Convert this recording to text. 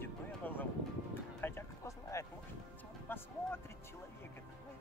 Но я назову. Хотя, кто знает, может быть, он посмотрит человек этот. Ну,